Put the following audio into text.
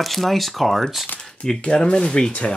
Such nice cards. You get them in retail.